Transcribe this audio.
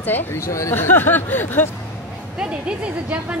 Daddy, this is Japanese.